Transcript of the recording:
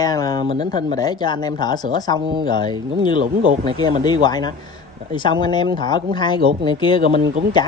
Là mình đến thinh mà để cho anh em thợ sửa xong rồi cũng như lũng ruột này kia mình đi hoài nè, thì xong anh em thợ cũng thay ruột này kia rồi mình cũng trả.